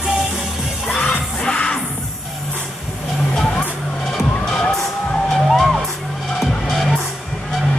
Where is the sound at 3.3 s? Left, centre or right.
Centre.